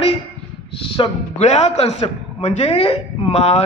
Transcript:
आणि सगळ्या कन्सेप्ट म्हणजे.